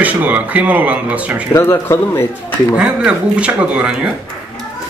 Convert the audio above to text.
Kışılı olan, kıymalı olanı basacağım şimdi. Biraz daha kalın mı et kıyma? He, bu bıçakla doğranıyor.